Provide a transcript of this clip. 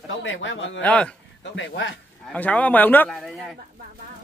Tốt đẹp quá mọi người. Rồi. Tốt đẹp quá. Thằng Sáu mời uống nước.